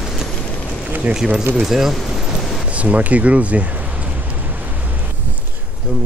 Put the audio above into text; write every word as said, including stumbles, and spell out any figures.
Dzięki bardzo, do widzenia. Smaki Gruzji.